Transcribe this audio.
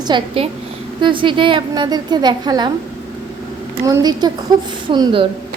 চারটে, তো সেটাই আপনাদেরকে দেখালাম। মন্দিরটা খুব সুন্দর।